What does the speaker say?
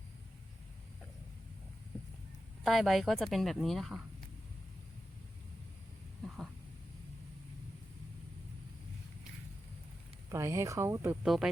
ใต้ใบก็จะเป็นแบบนี้นะคะ ปล่อยให้เขาเติบโตไป